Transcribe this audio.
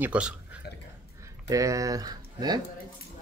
Νίκος. Ναι.